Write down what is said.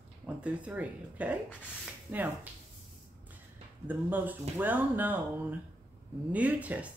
1 through 3, okay? Now, the most well-known New Testament